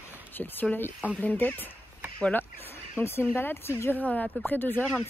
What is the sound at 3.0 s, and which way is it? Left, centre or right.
Speech, left.